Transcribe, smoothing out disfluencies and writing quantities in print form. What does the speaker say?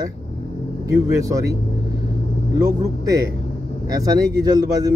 Give way sorry, लोग रुकते हैं। ऐसा नहीं कि जल्दबाजी।